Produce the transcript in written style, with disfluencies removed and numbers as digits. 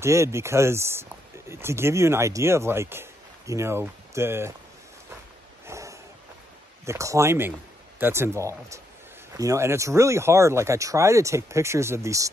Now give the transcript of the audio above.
Did because to give you an idea of like, the climbing that's involved, and it's really hard. Like I try to take pictures of these.